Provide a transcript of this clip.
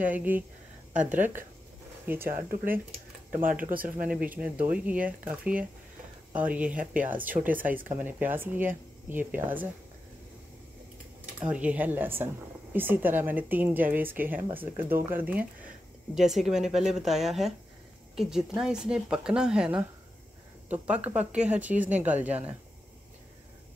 जाएगी अदरक, ये 4 टुकड़े। टमाटर को सिर्फ मैंने बीच में 2 ही किया है, काफ़ी है। और ये है प्याज, छोटे साइज़ का मैंने प्याज लिया है, ये प्याज है। और ये है लहसुन। इसी तरह मैंने 3 जवे इसके हैं, बस 2 कर दिए हैं। जैसे कि मैंने पहले बताया है कि जितना इसने पकना है ना, तो पक पक के हर चीज़ ने गल जाना है।